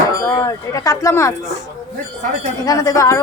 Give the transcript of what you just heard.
God, এটা কাতলা মাছ। এখানে দেখো আরো।